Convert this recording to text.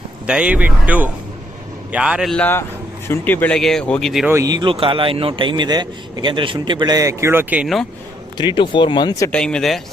ದಯವಿಟ್ಟು ಯಾರೆಲ್ಲ ಶುಂಠಿ ಬೆಳೆಗೆ ಹೋಗಿದ್ದೀರೋ, ಈಗಲೂ ಕಾಲ ಇನ್ನೂ ಟೈಮ್ ಇದೆ. ಯಾಕೆಂದರೆ ಶುಂಠಿ ಬೆಳೆ ಕೀಳೋಕ್ಕೆ ಇನ್ನೂ 3 to 4 months time ಇದೆ.